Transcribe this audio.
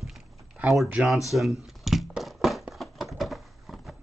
Howard Johnson.